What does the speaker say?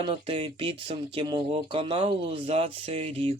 Підсумки мого каналу за цей рік.